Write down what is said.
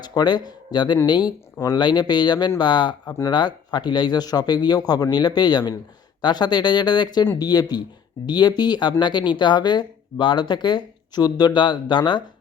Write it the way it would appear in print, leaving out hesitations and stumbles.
করে। যাদের নেই অনলাইনে পেয়ে যাবেন বা আপনারা ফার্টিলাইজার শপে গিয়েও খবর নিলে পেয়ে যাবেন। তার সাথে এটা যেটা দেখছেন ডিএপি। ডিএপি আপনাকে নিতে হবে 12 থেকে 14 দানা।